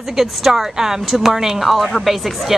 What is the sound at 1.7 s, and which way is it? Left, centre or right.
Speech, centre.